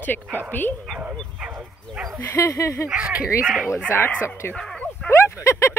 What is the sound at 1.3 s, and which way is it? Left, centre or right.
Bow-wow, centre.